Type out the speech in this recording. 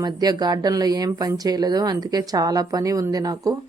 మధ్య గార్డెన్లో ఏం పని చేయలేదు, అందుకే చాలా పని ఉంది నాకు.